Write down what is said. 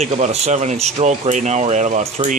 Think about a 7-inch stroke right now. We're at about 3